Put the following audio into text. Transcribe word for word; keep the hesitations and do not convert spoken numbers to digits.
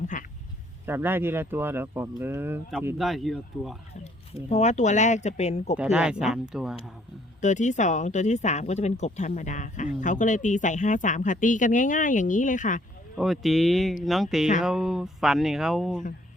ค่ะ จับได้ทีละตัวเหรอกบหรือ จับได้ทีละตัว เพราะว่าตัวแรกจะเป็นกบ จะได้ เผือกเนาะ สามตัว ครับ ตัวที่สองตัวที่สามก็จะเป็นกบธรรมดาค่ะ อืม เขาก็เลยตีใส่ห้าสามค่ะ ตีกันง่าย ๆ อย่างนี้เลยค่ะ โอ้ตีน้องตี ค่ะ เขาฝันนี่เขา ค่ะ